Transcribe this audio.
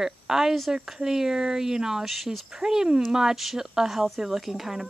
Her eyes are clear, you know, she's pretty much a healthy looking kind of